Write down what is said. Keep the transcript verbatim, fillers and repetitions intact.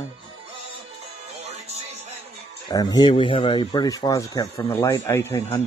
And here we have a British visor cap from the late eighteen hundreds.